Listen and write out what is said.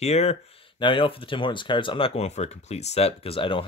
Here. Now, I know for the Tim Hortons cards, I'm not going for a complete set because I don't